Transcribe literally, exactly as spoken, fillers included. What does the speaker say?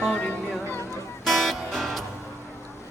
버리면.